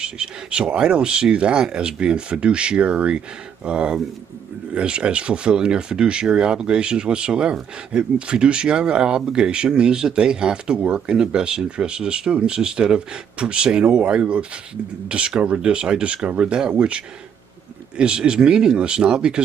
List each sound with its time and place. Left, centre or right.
0.0 s speech: centre